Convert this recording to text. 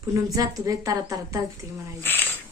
Punum जातुरे तारा तारा तारती म्हणायची.